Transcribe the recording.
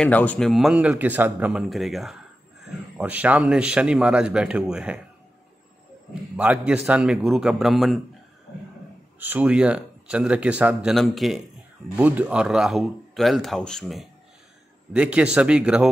House में मंगल के साथ भ्रमण करेगा और शाम में शनि महाराज बैठे हुए हैं। भाग्य स्थान में गुरु का भ्रमण, सूर्य चंद्र के साथ जन्म के, बुध और राहु 12th house में। देखिए सभी ग्रहों।